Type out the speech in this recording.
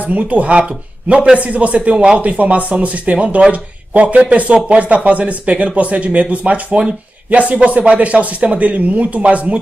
Muito rápido. Não precisa você ter uma alta informação no sistema Android. Qualquer pessoa pode estar fazendo esse pequeno procedimento no smartphone. E assim você vai deixar o sistema dele muito